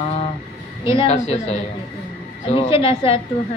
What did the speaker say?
Kasya Kailangan ko lang sa'yo. kasi. So, Ano siya nasa 200.